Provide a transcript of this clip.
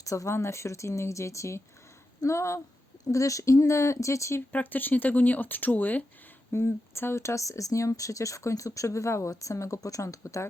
Obcowane wśród innych dzieci. No, gdyż inne dzieci praktycznie tego nie odczuły. Cały czas z nią przecież w końcu przebywały od samego początku, tak?